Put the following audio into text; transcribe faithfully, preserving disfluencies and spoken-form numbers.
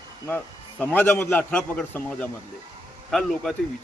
ना समाजामधले, अठरा पगड समाजामधले ह्या लोकांचे विचार.